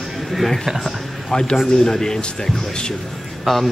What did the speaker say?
Mac, I don't really know the answer to that question.